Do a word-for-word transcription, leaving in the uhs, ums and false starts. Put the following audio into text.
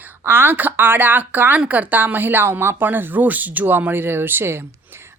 આંખ આડા કાન કરતા મહિલાઓમાં પણ રોષ જોવા મળી રહ્યો છે.